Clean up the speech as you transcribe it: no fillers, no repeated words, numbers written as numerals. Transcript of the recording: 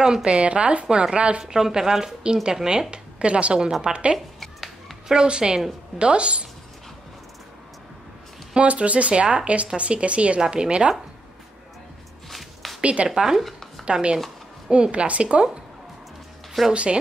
Rompe Ralph, bueno, Ralph rompe Ralph Internet, que es la segunda parte. Frozen 2. Monstruos S.A., esta sí que sí es la primera. Peter Pan, también un clásico. Frozen.